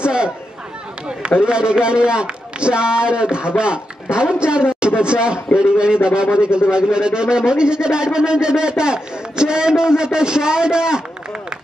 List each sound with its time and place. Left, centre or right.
0.0 s chatter: right
1.0 s a man's voice: right